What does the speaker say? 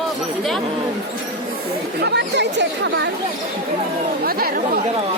খাবার চাইছে, খাবার।